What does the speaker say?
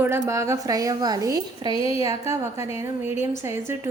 కూడా బాగా ఫ్రై అవ్వాలి. ఫ్రై అయ్యాక నేను మీడియం సైజు.